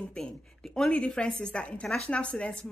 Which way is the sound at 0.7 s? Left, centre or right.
Centre.